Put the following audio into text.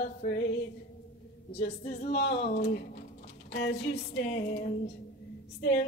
Afraid, just as long as you stand, stand.